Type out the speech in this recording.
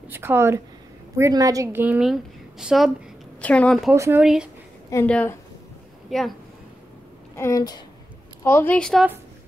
It's called Weird Magic Gaming. Sub, turn on post notice, and yeah. And holiday stuff.